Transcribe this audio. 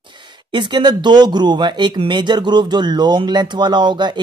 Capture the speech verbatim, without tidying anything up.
इसके अंदर दो ग्रूव हैं, एक मेजर ग्रूव जो लॉन्ग लेंथ वाला होगा।